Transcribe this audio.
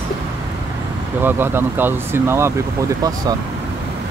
Eu vou aguardar no caso o sinal abrir para poder passar.